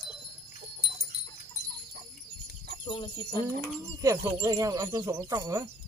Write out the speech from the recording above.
ช่วงละ10 พัน เสียสูงเลยเนี่ยเอาตัวสูงกล่องเลย